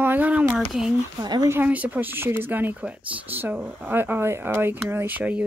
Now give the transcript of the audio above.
I got him working, but every time he's supposed to shoot his gun, he quits. So all I can really show you